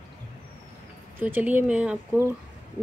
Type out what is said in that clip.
तो चलिए मैं आपको।